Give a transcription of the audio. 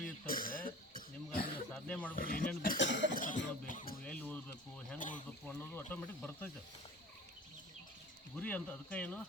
ಇತ್ತಂದರೆ ನಿಮ್ಗೆ ಅದನ್ನು ಸಾಧನೆ ಮಾಡಬೇಕು, ಏನೇನು ಬೇಕು, ಪುಸ್ತಕಗಳು ಬೇಕು, ಎಲ್ಲಿ ಓದಬೇಕು, ಹೆಂಗೆ ಓದಬೇಕು ಅನ್ನೋದು ಆಟೋಮೆಟಿಕ್ ಬರ್ತೈತೆ. ಗುರಿ ಅಂತ ಅದಕ್ಕೆ ಏನು.